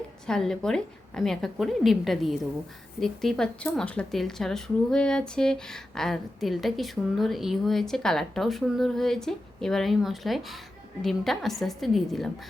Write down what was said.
ছাড়লে পরে আমি এক এক করে ডিমটা দিয়ে দেবো। দেখতেই পাচ্ছ মশলা তেল ছাড়া শুরু হয়ে গেছে, আর তেলটা কি সুন্দর হয়েছে, কালারটাও সুন্দর হয়েছে। এবার আমি মশলায় ডিমটা আস্তে আস্তে দিয়ে দিলাম।